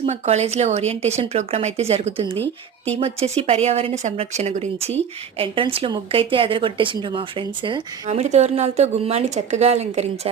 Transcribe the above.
మా కాలేజ్లో orientation programme అయితే జరుగుతుంది. థీమ్ వచ్చేసి పర్యావరణ సంరక్షణ గురించి. ఎంట్రన్స్ లో ముగ్గు అయితే అదరగొట్టేసిండ్రు మా ఫ్రెండ్స్. మామిడి తోరణాలతో గుమ్మాన్ని చక్కగా అలంకరించారు.